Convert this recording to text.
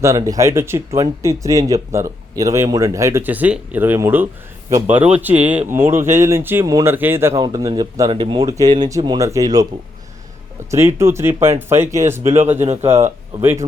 చెప్తున్నారండి. హైట్ వచ్చి 23 అని చెప్తున్నారు, 23 అండి. హైట్ వచ్చేసి 23. ఇక బరువు వచ్చి 3 కేజీల నుంచి 3.5 కేజీ దాకా ఉంటుందని చెప్తున్నారండి. 3 కేజీల నుంచి 3.5 కేజీ లోపు, 3 to 3.5 kgs బిలోగా దీని యొక్క వెయిట్.